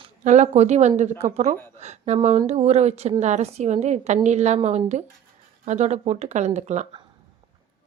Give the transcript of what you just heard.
நல்லா கொதி வந்ததுக்கப்புறம் நம்ம வந்து ஊற வச்சுருந்த அரிசி வந்து தண்ணி இல்லாமல் வந்து அதோடு போட்டு கலந்துக்கலாம்.